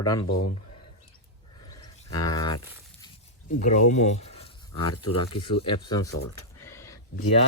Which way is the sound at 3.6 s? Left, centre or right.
Left.